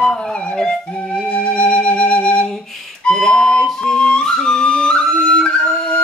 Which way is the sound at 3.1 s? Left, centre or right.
Centre.